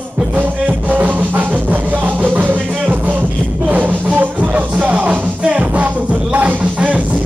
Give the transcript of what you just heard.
And more and more, I can break out the very and a funky four for club style and rappers and light and see.